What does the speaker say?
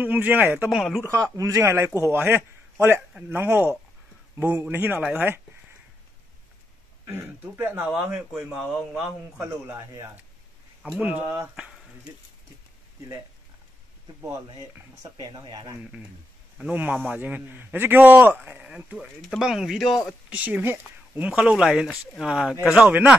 Um jing ai, tabang lut kha um jing ai lai ko ho a he. Ole, nangho bu na hi nalai hai. Tu pet na vang hi koima vang hung kha lou lai hi a. Amun. Visit ti le, tu bol hi, masa pen hi a na. Anom mama jing. Hiche keiho, tabang video kisem hi um kha lou lai in, ka jao ve na.